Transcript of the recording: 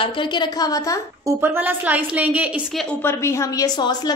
करके रखा हुआ था। ऊपर वाला स्लाइस लेंगे, इसके ऊपर भी हम ये सॉस।